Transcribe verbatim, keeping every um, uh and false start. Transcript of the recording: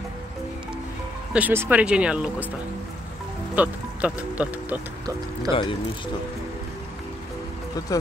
Nu știu, mi se pare genial locul ăsta. Tot, tot, tot, tot, tot, tot. Da, e mișto. Toate.